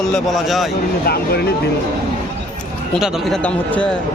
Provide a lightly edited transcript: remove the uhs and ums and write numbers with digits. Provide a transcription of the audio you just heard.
বললে বলা যায়। দাম করে নি দিন। কোনটার দাম? এটার দাম হচ্ছে?